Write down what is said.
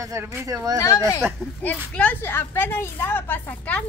El servicio voy a No, hombre, el clutch apenas y daba para sacarlo.